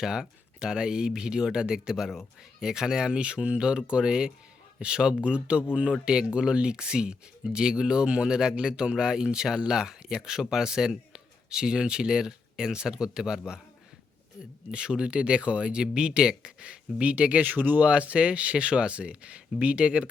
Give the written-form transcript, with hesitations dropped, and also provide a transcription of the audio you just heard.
তারা এই ভিডিওটা দেখতে পারো। এখানে আমি সুন্দর করে সব গুরুত্বপূর্ণ ট্যাগগুলো লিখছি, যেগুলো মনে রাখলে তোমরা ইনশাআল্লাহ 100% সৃজনশীলের অ্যান্সার করতে পারবা। শুরুতে দেখো, এই যে বিটেক, বিটেকের শুরুও আছে, শেষও আছে। বিটেকের।